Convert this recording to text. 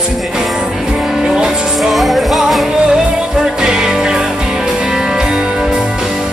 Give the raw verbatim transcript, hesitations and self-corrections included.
To the end, he wants to start all over again.